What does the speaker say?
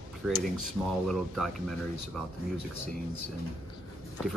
Creating small little documentaries about the music scenes in different